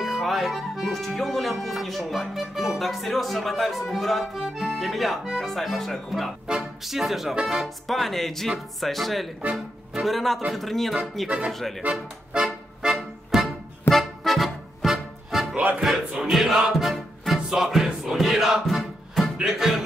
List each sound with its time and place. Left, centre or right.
0.0 s speech: centre
6.4 s speech: centre
9.4 s speech: right
10.0 s speech: centre
11.8 s speech: right
12.4 s music: centre
15.5 s music: right
15.8 s music: centre